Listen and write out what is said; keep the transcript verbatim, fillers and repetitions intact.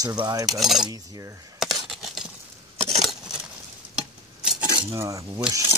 Survived underneath here. You know, I wish.